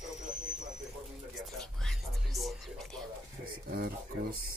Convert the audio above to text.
Los arcos.